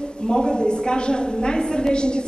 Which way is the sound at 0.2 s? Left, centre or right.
Left.